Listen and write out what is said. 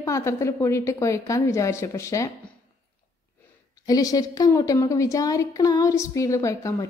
പാത്രത്തിൽ പൊടിയിട്ട് കുഴക്കാമെന്ന് വിചാരിച്ചു. പക്ഷേ അതിൽ ശരിക്കും അങ്ങോട്ട് നമുക്ക് വിചാരിക്കണ ആ ഒരു സ്പീഡിൽ കുഴക്കാൻ പറ്റും.